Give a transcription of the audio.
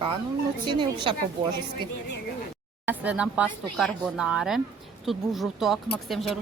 Ну, ціни взагалі по-божески. Несли нам пасту карбонари. Тут був жовток, Максим вже.